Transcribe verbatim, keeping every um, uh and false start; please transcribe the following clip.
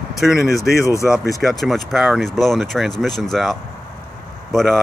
Tuning his diesels up. He's got too much power and he's blowing the transmissions out. But uh,